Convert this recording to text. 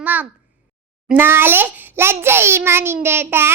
4. ലജ്ജ ഈമാനിന്റെ.